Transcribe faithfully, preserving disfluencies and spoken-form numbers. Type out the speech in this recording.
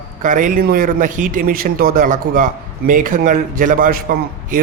കരയിൽ നിന്നുയരുന്ന heat emission തോത് അളക്കുക, മേഘങ്ങൾ, ജലബാഷ്പം.